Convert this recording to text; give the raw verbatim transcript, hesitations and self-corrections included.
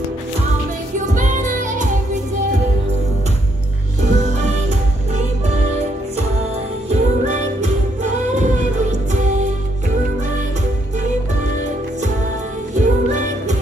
I'll make you better every day. You make me better. You make me better every day. You make me better. You make me.